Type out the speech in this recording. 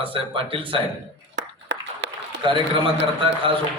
साहेब पाटील साहेब कार्यक्रमाकरता खास.